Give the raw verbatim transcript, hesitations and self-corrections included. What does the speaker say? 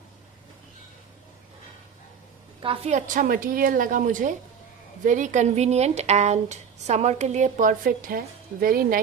काफ़ी अच्छा मटेरियल लगा मुझे, very convenient and summer के लिए परफेक्ट है, वेरी नाइस।